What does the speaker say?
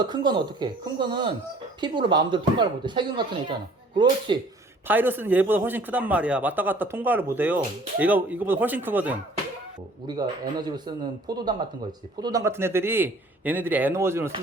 큰 건 어떻게 해? 큰 거는 피부를 마음대로 통과를 못해. 세균 같은 애 있잖아. 그렇지. 바이러스는 얘보다 훨씬 크단 말이야. 왔다 갔다 통과를 못해요. 얘가 이거보다 훨씬 크거든. 우리가 에너지로 쓰는 포도당 같은 거 있지. 포도당 같은 애들이 얘네들이 에너지로